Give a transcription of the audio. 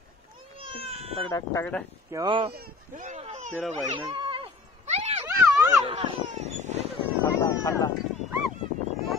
तगड़ा तगड़ा क्यों तेरा भाई ना। खाला खाला।